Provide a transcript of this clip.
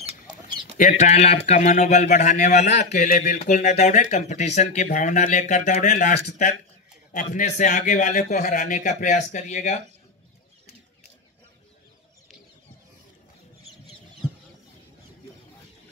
ये ट्रायल आपका मनोबल बढ़ाने वाला, अकेले बिल्कुल न दौड़े, कंपटीशन की भावना लेकर दौड़े, लास्ट तक अपने से आगे वाले को हराने का प्रयास करिएगा।